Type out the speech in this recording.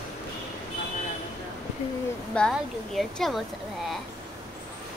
बाहर क्योंकि अच्छा मौसम है।